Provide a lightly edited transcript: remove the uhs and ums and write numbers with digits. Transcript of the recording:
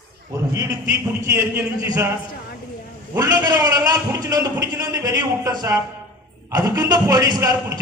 ஒரு வீடு தீ பிடிச்சி எரிஞ்சு இருந்துச்சு சார். உள்ளக்கிறவங்களெல்லாம் புடிச்சுன்னு வந்து வெளியே விட்டோம் சார். அதுக்கு இந்த போலீஸ்கார் பிடிச்சி.